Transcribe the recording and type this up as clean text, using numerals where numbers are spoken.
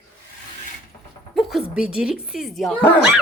Bu kız beceriksiz ya.